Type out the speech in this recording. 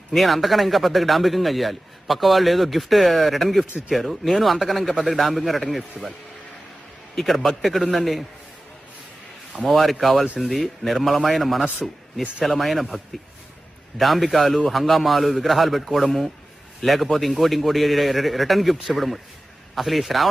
నేను అంతకన్నా ఇంకా పెద్దగా డాంబికంగా చేయాలి. పక్క వాళ్ళు ఏదో gift return gifts ఇచ్చారు, నేను అంతకన్నా ఇంకా పెద్దగా డాంబికంగా రిటర్న్ గిఫ్ట్స్ ఇవ్వాలి. ఇక్కడ భక్తి ఎక్కడుందండి? అమ్మవారికి కావాల్సింది నిర్మలమైన మనస్సు, నిశ్చలమైన భక్తి. డాంబికాలు, హంగామాలు, విగ్రహాలు పెట్టుకోవడము, లేకపోతే ఇంకోటి ఇంకోటి రిటర్న్ గిఫ్ట్స్ ఇవ్వడము. అసలు ఈ శ్రావణ